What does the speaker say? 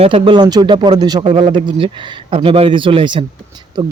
থাকবে লঞ্চ, ওইটা পরের দিন সকালবেলা দেখবেন যে আপনি বাড়িতে চলে আসেন। তো।